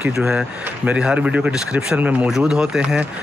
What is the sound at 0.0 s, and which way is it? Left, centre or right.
A man's voice, centre.